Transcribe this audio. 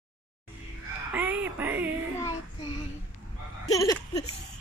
Bye bye. Bye bye.